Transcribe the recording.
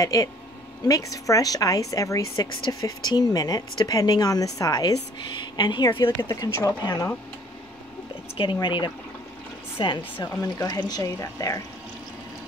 It makes fresh ice every 6 to 15 minutes, depending on the size. And here, if you look at the control panel, it's getting ready to send. So I'm going to go ahead and show you that there.